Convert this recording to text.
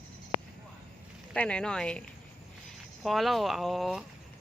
แต่น้อยๆ พ่อลาวเอา